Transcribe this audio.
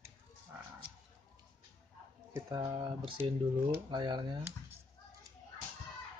Nah, kita bersihin dulu layarnya.